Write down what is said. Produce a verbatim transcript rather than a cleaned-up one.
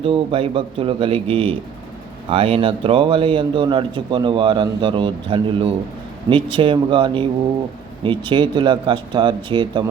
భయభక్తులు కలిగి ఆయన త్రోవలయందు నడుచుకొని వారందరూ ధన్యులు. నిశ్చయముగా నీవు నీ చేతుల కష్టార్జితము.